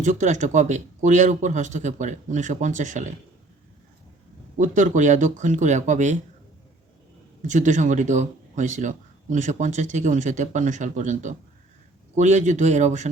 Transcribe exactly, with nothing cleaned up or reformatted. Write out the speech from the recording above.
যুক্তরাষ্ট্র কবে কোরিয়ার উপর হস্তক্ষেপ করে? উনিশশো পঞ্চাশ সালে। উত্তর কোরিয়া দক্ষিণ কোরিয়া কবে যুদ্ধ সংগঠিত হয়েছিল? উনিশশো পঞ্চাশ থেকে উনিশশো তেপ্পান্ন সাল পর্যন্ত। কোরিয়া যুদ্ধ এর অবসান।